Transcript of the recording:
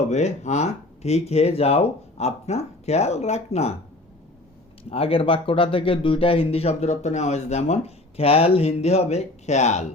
হবে হ্যাঁ ঠিক হে যাও, আপনা খেয়াল রাখনা। আগের বাক্যটা থেকে দুইটা হিন্দি শব্দের অর্থ নেওয়া হয়েছে, যেমন খেয়াল হিন্দি হবে খেয়াল।